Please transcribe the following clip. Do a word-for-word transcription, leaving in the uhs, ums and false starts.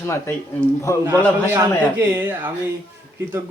না, তাই উম, বলা আসলে ভাষা নাই আর কি। আন্টিকে আমি কৃতজ্ঞ।